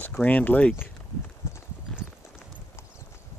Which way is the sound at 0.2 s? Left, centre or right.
Left.